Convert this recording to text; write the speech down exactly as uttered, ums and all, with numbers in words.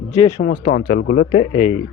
যে সমস্ত অঞ্চলগুলোতে এই।